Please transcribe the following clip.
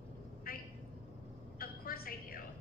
Of course I do.